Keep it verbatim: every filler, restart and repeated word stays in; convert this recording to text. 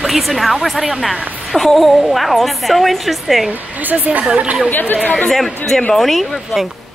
Okay, so now we're setting up math. Oh, wow, so interesting. There's a Zamboni over there. Zam Zamboni?